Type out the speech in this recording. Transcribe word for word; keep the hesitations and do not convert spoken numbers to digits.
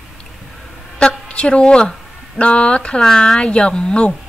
ទឹកជ្រោះដ៏ថ្លាយ៉ងនោះ។